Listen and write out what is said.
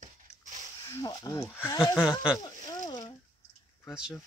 Ooh. Oh. Question.